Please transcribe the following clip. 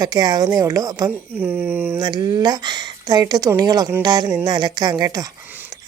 ഒക്കെ ആകുന്നേ ഉള്ളൂ. അപ്പം നല്ലതായിട്ട് തുണികളൊക്കെ ഉണ്ടായിരുന്നു ഇന്ന് അലക്കാൻ കേട്ടോ.